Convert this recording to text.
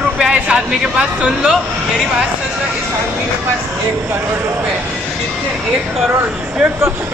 रुपया इस आदमी के पास, सुन लो मेरी बात सुन लो, इस आदमी के पास 1 करोड़ रुपए। कितने? 1 करोड़।